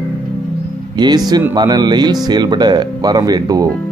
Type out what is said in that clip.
இயேசுவின் மனநிலையில் செயல்பட வரம் வேண்டுவோம்.